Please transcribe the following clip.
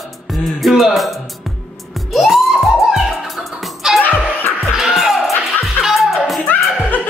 Good luck.